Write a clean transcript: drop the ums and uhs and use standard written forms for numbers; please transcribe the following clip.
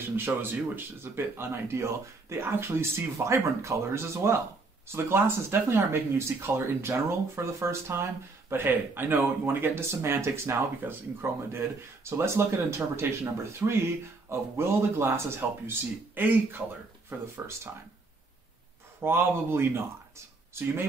Shows you, which is a bit unideal, they actually see vibrant colors as well. So the glasses definitely aren't making you see color in general for the first time, but hey, I know you want to get into semantics now because Enchroma did. So let's look at interpretation number 3 of will the glasses help you see a color for the first time? Probably not. So you may